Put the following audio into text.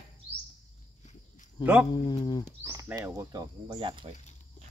ลุก แล้วพวกเจ้ามันบ่ย้านข่อย